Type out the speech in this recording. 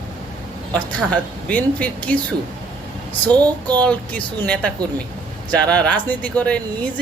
অর্থাৎ বিএনপির কিছু সো কল কিছু নেতাকর্মী যারা রাজনীতি করে।